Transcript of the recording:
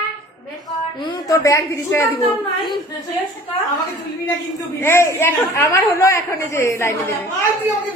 তোর ব্যাগ 30 টাকা দিব। আমাকে তুলবি না কিন্তু। এই এখন আমার হলো, এখন এই যে লাইনে দেবে। তুই আমাকে।